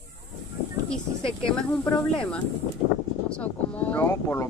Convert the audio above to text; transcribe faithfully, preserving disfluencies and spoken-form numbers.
¿Y si se quema es un problema? O sea, ¿cómo? No, por lo